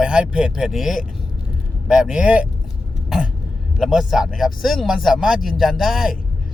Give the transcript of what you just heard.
ให้เพจนี้ แบบนี้ ละเมิดศาลไหมครับ ซึ่งมันสามารถยืนยันได้